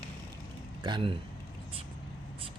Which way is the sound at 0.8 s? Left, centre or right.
Right.